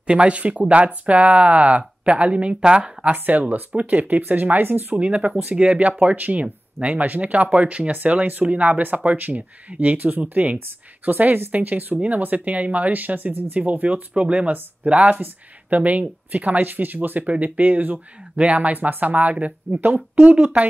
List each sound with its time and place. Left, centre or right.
0.0 s speech: right
3.3 s speech: right
4.9 s speech: right
6.9 s speech: right
14.1 s speech: right
15.7 s speech: right
18.3 s speech: right
18.7 s speech: right